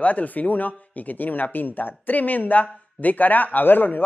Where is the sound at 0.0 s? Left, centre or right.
Left.